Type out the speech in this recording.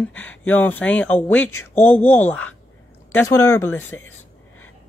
You know what I'm saying? A witch or a warlock. That's what a herbalist is.